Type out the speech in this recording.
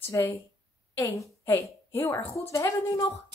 2, 1. Hey, heel erg goed. We hebben nu nog